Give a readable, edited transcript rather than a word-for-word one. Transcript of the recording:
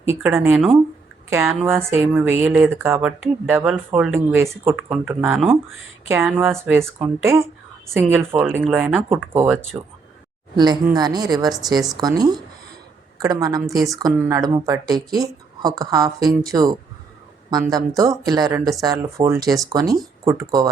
ఇక్కడ నేను క్యాన్వాస్ ఏమి వేయలేదు కాబట్టి డబల్ ఫోల్డింగ్ వేసి కుట్టుకుంటున్నాను. క్యాన్వాస్ వేసుకుంటే సింగిల్ ఫోల్డింగ్లో అయినా కుట్టుకోవచ్చు. లెహంగాని రివర్స్ చేసుకొని ఇక్కడ మనం తీసుకున్న నడుము పట్టీకి ఒక హాఫ్ ఇంచు మందంతో ఇలా 2 సార్లు ఫోల్డ్ చేసుకొని కుట్టుకోవాలి.